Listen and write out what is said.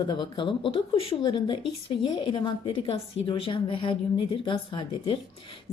Da bakalım. Oda koşullarında X ve Y elementleri gaz, hidrojen ve helyum nedir? Gaz haldedir.